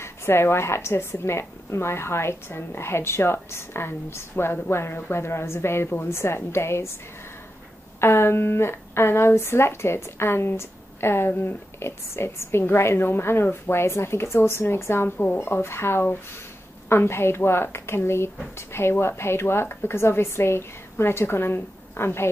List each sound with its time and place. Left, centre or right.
0.0 s a woman's voice: left
8.0 s a woman's voice: left